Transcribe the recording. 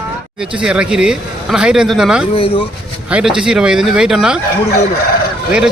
ఇది వచ్చేసి ఎర్రకిరి అన్న. హైట్ ఎంత ఉందన్న? 25. హైట్ వచ్చేసి 25 ఉంది. వెయిట్ అన్న? 3000. వెయిట్.